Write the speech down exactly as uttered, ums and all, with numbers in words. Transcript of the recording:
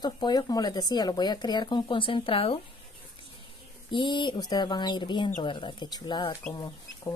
Estos pollos, como les decía, los voy a criar con concentrado y ustedes van a ir viendo, ¿verdad? Qué chulada, cómo, cómo